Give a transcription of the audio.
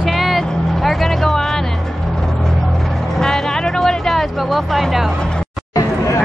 Chad are gonna go on it. And I don't know what it does, but we'll find out. All